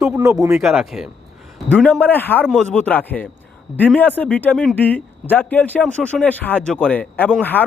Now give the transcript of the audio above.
গুরুত্বপূর্ণ ভূমিকা রাখে। 2 নম্বরে হাড় মজবুত রাখে। ডিমে আছে ভিটামিন ডি, যা ক্যালসিয়াম শোষণে সাহায্য করে এবং হাড়।